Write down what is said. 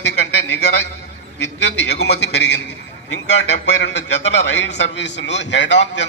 కంటే నికర విద్యుత్ ఎగుమతి పెరిగింది. ఇంకా 72 జతల రైలు సర్వీసులు హెడాన్.